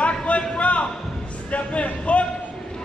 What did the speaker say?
Back leg round. Step in, hook.